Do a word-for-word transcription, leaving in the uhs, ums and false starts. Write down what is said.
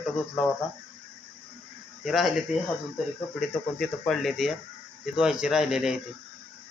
धुतला होता. ते राहिले ते अजून तरी कपडे तर कोण तिथं पडले ते ते धुवायचे राहिलेले आहे ते.